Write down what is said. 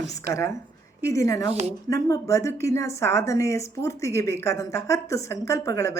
ನಮಸ್ಕಾರ. ಈ ದಿನ ನಾವು ನಮ್ಮ ಬದುಕಿನ ಸಾಧನೆಯ ಸ್ಫೂರ್ತಿಗೆ ಬೇಕಾದಂಥ 10 ಸಂಕಲ್ಪಗಳ.